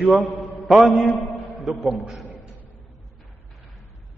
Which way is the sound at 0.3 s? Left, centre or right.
Left.